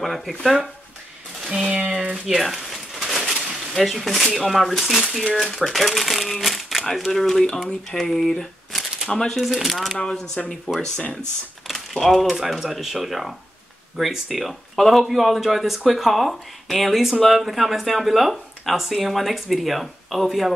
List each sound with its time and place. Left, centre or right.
0.0 s a man's voice: centre
1.5 s a sound: right
2.2 s a sound: centre
3.3 s a man's voice: centre
8.7 s shuffling cards: centre
9.4 s a man's voice: centre
10.4 s speech: left
11.7 s a man's voice: centre